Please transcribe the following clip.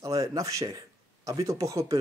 Ale na všech, aby to pochopili.